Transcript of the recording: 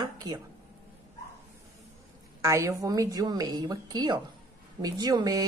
Aqui, ó. Aí, eu vou medir o meio aqui, ó. Medir o meio.